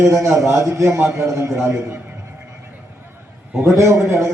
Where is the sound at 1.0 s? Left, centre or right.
Right.